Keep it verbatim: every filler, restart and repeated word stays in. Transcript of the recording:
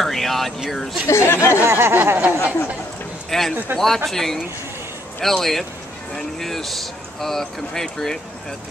Very odd years indeed. And watching Elliot and his uh, compatriot at the